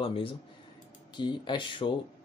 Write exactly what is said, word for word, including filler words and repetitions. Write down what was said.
mesmo, que é show.